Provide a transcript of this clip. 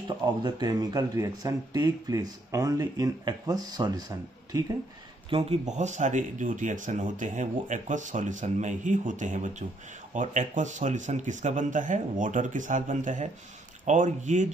Of the chemical reaction take place only in aqueous solution. ठीक है, क्योंकि बहुत सारे जो रिएक्शन होते हैं वो एक्वस सॉल्यूशन में ही होते हैं बच्चों। और एक्वस सॉल्यूशन किसका बनता है? वाटर के साथ बनता है। और ये।